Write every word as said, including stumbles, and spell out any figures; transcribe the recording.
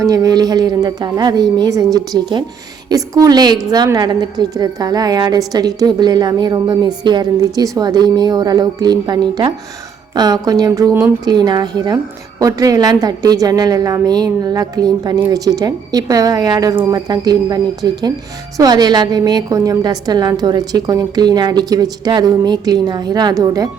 கொஞ்சம் வேலைகள் இருந்ததால் அதையுமே செஞ்சிட்ருக்கேன். ஸ்கூலில் எக்ஸாம் நடந்துகிட்ருக்கிறதால அயாட ஸ்டடி டேபிள் எல்லாமே ரொம்ப மெஸ்ஸியாக இருந்துச்சு. ஸோ அதையுமே ஓரளவு க்ளீன் பண்ணிட்டா கொஞ்சம் ரூமும் க்ளீன் ஆகிரும். ஒற்றையெல்லாம் தட்டி ஜன்னல் எல்லாமே நல்லா க்ளீன் பண்ணி வச்சுட்டேன். இப்போ அயாட ரூமை தான் க்ளீன் பண்ணிகிட்ருக்கேன். ஸோ அது எல்லாத்தையுமே கொஞ்சம் டஸ்டெல்லாம் துடைச்சி கொஞ்சம் க்ளீனாக அடுக்கி வச்சுட்டு அதுவுமே க்ளீன் ஆகிரும். அதோட.